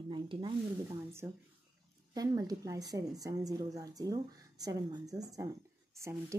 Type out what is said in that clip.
99 will be the answer. 10 multiply 7, 7 zeros are 0, 7 ones are 7, 70.